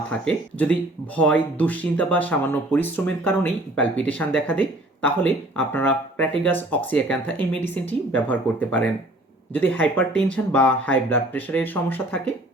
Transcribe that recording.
থাকে, যদি ভয়, দুশ্চিন্তা বা সামান্য পরিশ্রমের কারণেই প্যালপিটেশন দেখা দেয়, তাহলে আপনারা ক্র্যাটেগাস অক্সিয়াক্যান্থা এই মেডিসিনটি ব্যবহার করতে পারেন। যদি হাইপার টেনশন বা হাই ব্লাড প্রেশারের সমস্যা থাকে।